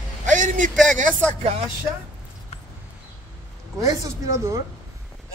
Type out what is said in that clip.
Aí ele me pega essa caixa com esse aspirador.